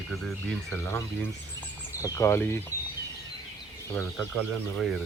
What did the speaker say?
இருக்குது பீன்ஸ் எல்லாம், பீன்ஸ், தக்காளி, தக்காளி தான் நிறைய இருக்குது.